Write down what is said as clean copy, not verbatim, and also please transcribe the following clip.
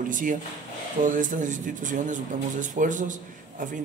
Policía, todas estas instituciones juntamos esfuerzos a fin